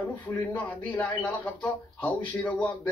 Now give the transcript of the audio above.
U fulino haddii Ilaahay nala qabto. Hawshiina waan.